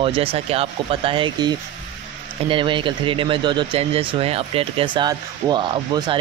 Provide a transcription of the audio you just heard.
और जैसा कि आपको पता है कि Indian mechanical 3D में जो जो चेंजेस हुए हैं अपडेट के साथ वो सारे।